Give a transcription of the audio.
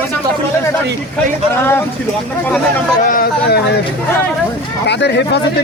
তাদের হেফাজতে।